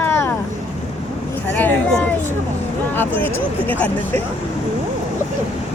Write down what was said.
이 슬라임이랑 앞으로 쭉 그냥 갔는데?